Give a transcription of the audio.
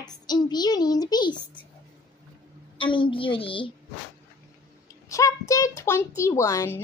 In Beauty and the Beast. I mean Beauty. Chapter 21.